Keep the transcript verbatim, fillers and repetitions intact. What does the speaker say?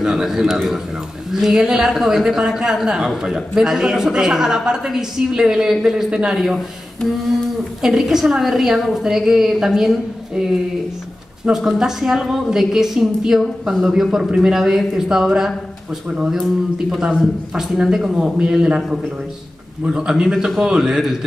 Enajenado. Miguel del Arco, vente para acá, anda. Vamos para allá. Vente con nosotros a la parte visible del, del escenario. Mm, Enrique Salaverría, me gustaría que también eh, nos contase algo de qué sintió cuando vio por primera vez esta obra, pues bueno, de un tipo tan fascinante como Miguel del Arco, que lo es. Bueno, a mí me tocó leer el